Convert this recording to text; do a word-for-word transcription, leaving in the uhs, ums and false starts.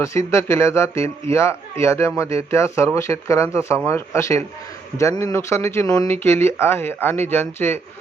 प्रसिद्ध केल्या जातील. या याद्यांमध्ये त्या सर्व शेतकऱ्यांचा समावेश असेल ज्यांनी नुकसानीची नोंदणी केली आहे आणि ज्यांचे.